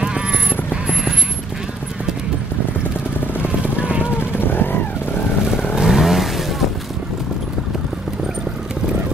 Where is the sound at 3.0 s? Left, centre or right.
Left.